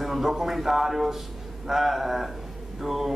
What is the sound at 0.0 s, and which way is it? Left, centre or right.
A man's voice, centre.